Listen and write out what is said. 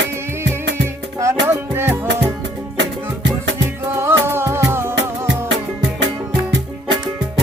আনন্দে হো তোর খুশি গো।